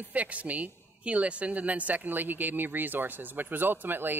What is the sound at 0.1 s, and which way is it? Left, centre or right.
Speech, right.